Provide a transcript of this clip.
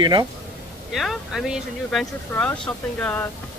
You know? Yeah, I mean, it's a new adventure for us, something to